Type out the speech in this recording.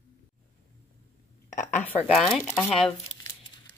I forgot. I have